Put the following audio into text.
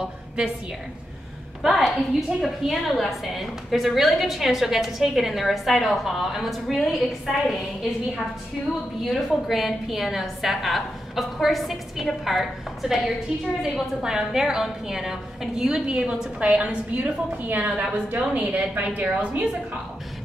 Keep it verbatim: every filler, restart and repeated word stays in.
This year. But if you take a piano lesson, there's a really good chance you'll get to take it in the recital hall. And what's really exciting is we have two beautiful grand pianos set up, of course six feet apart, so that your teacher is able to play on their own piano and you would be able to play on this beautiful piano that was donated by Daryl's Music Hall.